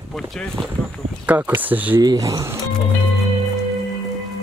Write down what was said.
Početak, kako? Kako se živi.